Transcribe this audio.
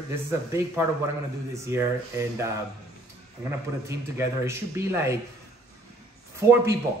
This is a big part of what I'm gonna do this year, and I'm gonna put a team together. It should be like 4 people.